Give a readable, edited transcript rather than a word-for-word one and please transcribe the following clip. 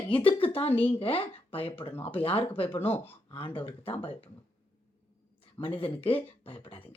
இதுக்கு தான் நீங்கள் பயப்படணும். அப்போ யாருக்கு பயப்படணும்? ஆண்டவருக்கு தான் பயப்படணும். மனிதனுக்கு பயப்படாதீங்க.